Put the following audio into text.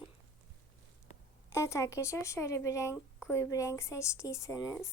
Evet arkadaşlar, şöyle bir renk, koyu bir renk seçtiyseniz.